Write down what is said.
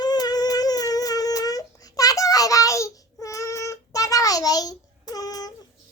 Tata, bye bye. Tata, bye bye.